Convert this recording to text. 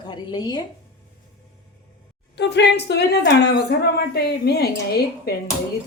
વઘારી લઈએ. તો ફ્રેન્ડ્સ, તુવેરના દાણા વઘારવા માટે મેં અહીંયા એક પેન લઈ લીધું.